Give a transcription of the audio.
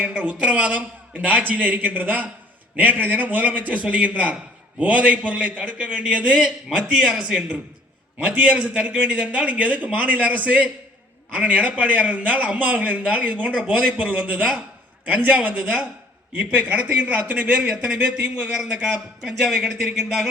என்ற உத்தரவாதம் இந்த ஆட்சியில் இருக்கின்றதா? நேற்றைய தினம் முதலமைச்சர் சொல்லுகின்றார், போதைப் பொருளை தடுக்க வேண்டியது மத்திய அரசு என்று. மத்திய அரசு தடுக்க வேண்டியது என்றால் இங்கே எதுக்கு மாநில அரசு? ஆனால் எடப்பாடியார் இருந்தால், அம்மா அவர்கள் இருந்தால் இது போன்ற போதைப் பொருள் வந்ததா? கஞ்சா வந்ததா? இப்ப கடத்துகின்ற அத்தனை பேர், எத்தனை பேர் திமுக இந்த கஞ்சாவை கடத்தியிருக்கின்றார்கள்?